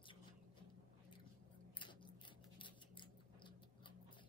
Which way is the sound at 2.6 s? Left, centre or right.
Centre.